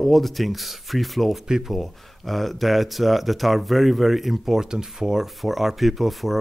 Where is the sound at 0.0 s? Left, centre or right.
Centre.